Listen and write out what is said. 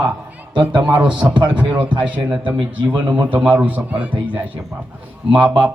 તો તમારો સફળ ફેરો થશે ને તમે જીવનમાં તમારું સફળ થઈ જશે બાપ. મા બાપ.